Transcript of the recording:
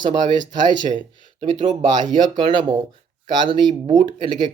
સમાવેશ થાય છે? તો મિત્રો, બાહ્ય કર્ણમાં કાનની બૂટ એટલે કે